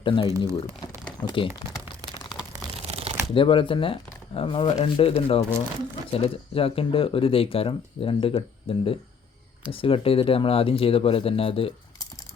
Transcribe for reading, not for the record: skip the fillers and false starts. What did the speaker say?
പെട്ടെന്ന് അഴിഞ്ഞു പോരും. ഓക്കെ, ഇതേപോലെ തന്നെ നമ്മൾ രണ്ട് ഇതുണ്ടാവും. അപ്പോൾ ചില ചാക്കിന്റെ ഒരു ഇതേക്കാരം രണ്ട് ഇതുണ്ട്. ജസ്റ്റ് കട്ട് ചെയ്തിട്ട് നമ്മൾ ആദ്യം ചെയ്ത പോലെ തന്നെ അത്.